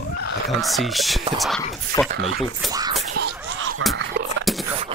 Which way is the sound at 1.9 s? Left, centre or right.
Centre.